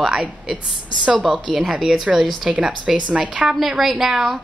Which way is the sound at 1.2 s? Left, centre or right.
Centre.